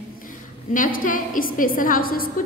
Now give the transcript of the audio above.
Next है special houses.